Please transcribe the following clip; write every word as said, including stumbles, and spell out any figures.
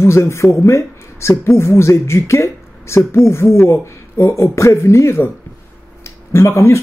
Vous informer, c'est pour vous éduquer, c'est pour vous euh, euh, prévenir. Makambo.